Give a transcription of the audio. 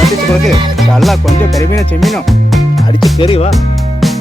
കൊടുക്ക്. കള്ള കൊഞ്ചോ കരിമീനോ ചെമ്മീനോ അടിച്ച് കയറി വാ.